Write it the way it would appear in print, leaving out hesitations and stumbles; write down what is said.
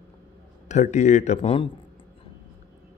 38 upon.